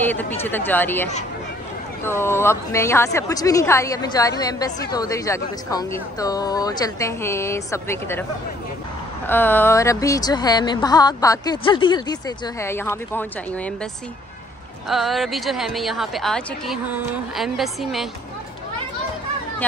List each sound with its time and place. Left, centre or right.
0.0 s a woman's voice: centre
2.0 s a woman's voice: centre
9.3 s a woman's voice: centre
14.9 s a woman's voice: centre